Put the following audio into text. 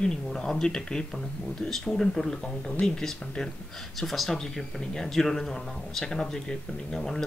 நீங்கள் ஒரு ஆப்ஜெக்ட்டை க்ரியேட் பண்ணும்போது ஸ்டூடெண்ட்டோட கவுண்ட் வந்து இன்க்ரீஸ் பண்ணிட்டே இருக்கும். So first object create பண்ணீங்க, 0லேருந்து 1 ஆகும். Second object create பண்ணீங்க, 1லேருந்து.